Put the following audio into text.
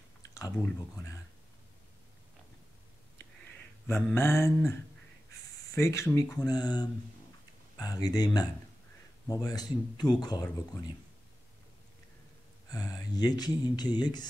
قبول بکنن. و من فکر می‌کنم، به عقیده من، ما باید این دو کار بکنیم. یکی این که یک.